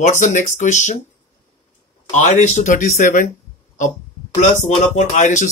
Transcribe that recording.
What's the next question? I raised to 37 plus 1 upon I raised to